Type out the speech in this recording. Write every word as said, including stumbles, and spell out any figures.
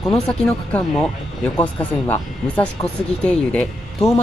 この先の区間も横須賀線は武蔵小杉経由で東